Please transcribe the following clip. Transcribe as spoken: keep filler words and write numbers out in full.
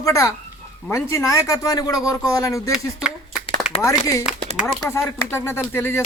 లోపల మంచి నాయకత్వాన్ని కూడా కోరుకోవాలని ఉద్దేశిస్తూ వారికి మరొక్కసారి కృతజ్ఞతలు తెలియజేస్తూ.